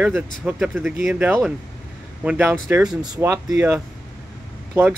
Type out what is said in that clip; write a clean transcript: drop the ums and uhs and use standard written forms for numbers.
That's hooked up to the Guindel, and went downstairs and swapped the plugs